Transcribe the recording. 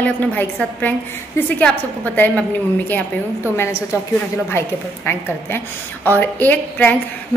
अपने भाई के साथ प्रैंक, जैसे कि आप सबको पता है मैं अपनी मम्मी के यहाँ पे हूँ, तो मैंने सोचा क्यों ना चलो भाई के ऊपर प्रैंक करते हैं। और एक प्रैंक।